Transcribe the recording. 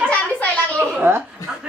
छान दिसायला लागली. हा?